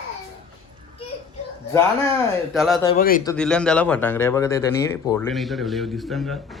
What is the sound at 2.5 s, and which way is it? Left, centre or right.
Speech, centre.